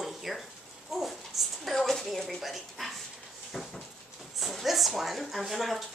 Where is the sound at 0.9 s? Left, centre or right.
Centre.